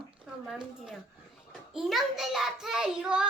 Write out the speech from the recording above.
아, 마음대로. 인형들한테 이거.